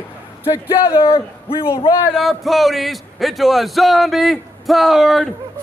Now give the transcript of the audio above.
Together, we will ride our ponies into a zombie-powered